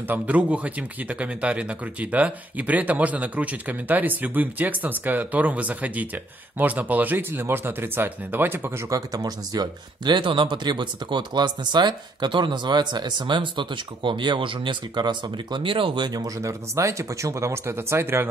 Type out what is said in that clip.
Там другу хотим какие-то комментарии накрутить, да, и при этом можно накручивать комментарии с любым текстом, с которым вы заходите. Можно положительный, можно отрицательный. Давайте покажу, как это можно сделать. Для этого нам потребуется такой вот классный сайт, который называется smm100.com. Я его уже несколько раз вам рекламировал, вы о нем уже, наверное, знаете. Почему? Потому что этот сайт реально